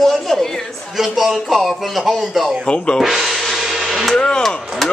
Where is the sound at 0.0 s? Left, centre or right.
Centre.